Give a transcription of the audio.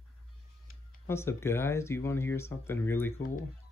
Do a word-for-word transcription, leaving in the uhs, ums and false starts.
What's up, guys? Do you want to hear something really cool?